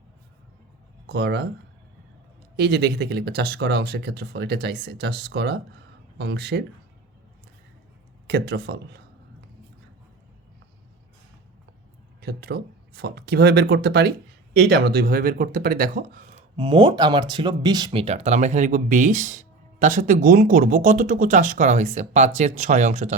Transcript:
করা, এই যে দেখে দেখে লিখবে, চাষ করা অংশের ক্ষেত্রফল, এটা চাইছে, চাষ করা অংশের ক্ষেত্রফল। ক্ষেত্রফল কিভাবে বের করতে পারি? এইটা আমরা দুইভাবে বের করতে পারি। দেখো, মোট আমার ছিল 20 মিটার, তাহলে আমরা এখানে লিখবো 20, তার সাথে গুণ করব কতটুকু চাষ করা হয়েছে, 5-এর 6 অংশ চাষ।